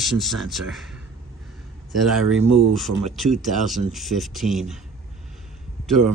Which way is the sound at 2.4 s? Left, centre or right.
Right.